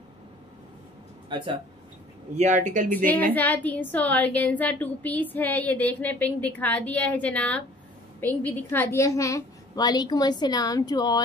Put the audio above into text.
अच्छा, ये आर्टिकल भी देख लें। 6300 organza 2 piece है, ये देख लें। पिंक दिखा दिया है जनाब, पिंक भी दिखा दिया है। वालेकुम अस्सलाम टू ऑल।